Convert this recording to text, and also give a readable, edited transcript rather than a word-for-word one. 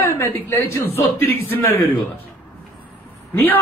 Sevmedikleri için zottirik isimler veriyorlar. Niye?